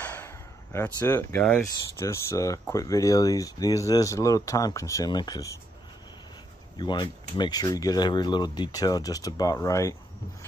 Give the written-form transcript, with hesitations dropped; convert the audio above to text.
That's it, guys. Just a quick video. These is a little time consuming because you want to make sure you get every little detail just about right.